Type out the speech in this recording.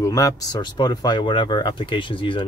Maps or Spotify or whatever applications you use on